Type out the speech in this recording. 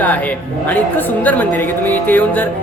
आहे आणि इतकं सुंदर मंदिर आहे की तुम्ही इथे येऊन जर